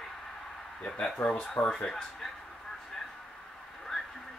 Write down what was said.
Yep, that throw was perfect.